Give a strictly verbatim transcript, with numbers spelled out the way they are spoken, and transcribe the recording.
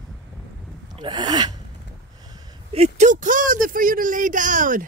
Ah, it's too cold for you to lay down.